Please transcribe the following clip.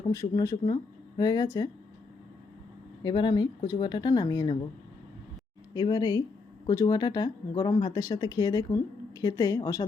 এরকম শুকনো শুকনো হয়ে গেছে। এবার আমি কচু বাটাটা নামিয়ে নেব। এবার এই কচু বাটাটা গরম ভাতের সাথে খেয়ে দেখুন, খেতে অসাধারণ।